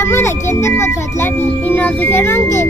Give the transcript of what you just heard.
Estamos aquí en Tepotzotlán y nos dijeron que